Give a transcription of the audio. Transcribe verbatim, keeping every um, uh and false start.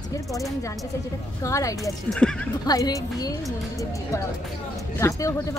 আজকের পরে আমি জানতে চাই যেটা কার আইডিয়া ছিল বাইরে গিয়ে মন্দিরে বিয়ে করা, রাতেও হতে।